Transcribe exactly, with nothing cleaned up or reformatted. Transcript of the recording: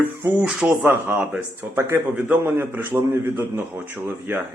Фу, що за гадость. Отаке повідомлення прийшло мені від одного чолов'яги.